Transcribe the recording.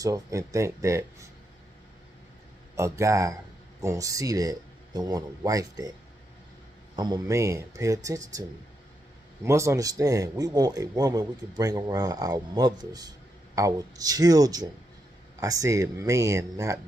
And think that a guy gonna see that and want to wife that. I'm a man. Pay attention to me. You must understand, we want a woman we can bring around our mothers, our children. I said man, not